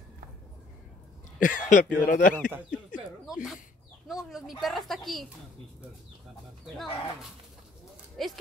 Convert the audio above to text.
La piedrota. No, no, mi perra está aquí. No. Es que